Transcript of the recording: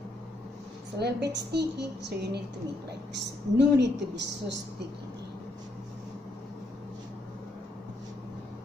It's a little bit sticky, so you need to make like, no need to be so sticky.